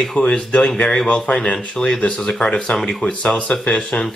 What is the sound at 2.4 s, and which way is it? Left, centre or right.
Speech, centre.